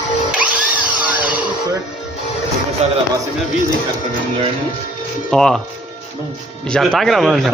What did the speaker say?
Ah, é o impulsor. Vou começar a gravar, você me avisa, hein, cara, pra minha mulher não... Ó, já tá gravando já.